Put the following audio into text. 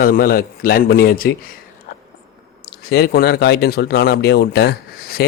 அது மேலே லேண்ட் பண்ணியாச்சு. சரி கொஞ்ச நேரம் காயிட்டேன்னு சொல்லிட்டு நானும் அப்படியே விட்டேன். சரி.